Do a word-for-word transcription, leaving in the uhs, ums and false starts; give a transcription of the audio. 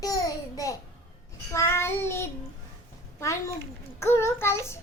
ఇదే. వాళ్ళు వాళ్ళు ముగ్గురు కలిసి.